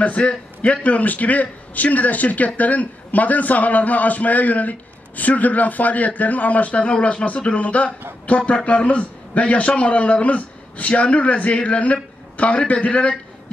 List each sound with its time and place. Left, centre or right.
0.0 s a man's voice: left